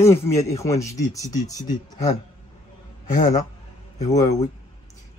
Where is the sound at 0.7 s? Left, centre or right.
Left.